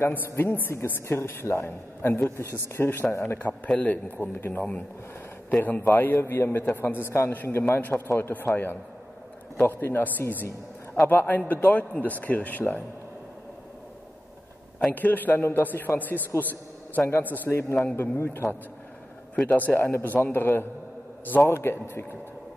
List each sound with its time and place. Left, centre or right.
0.5 s a man's voice: left
9.7 s a man's voice: left
14.9 s a man's voice: left
17.5 s a man's voice: left
19.4 s a man's voice: left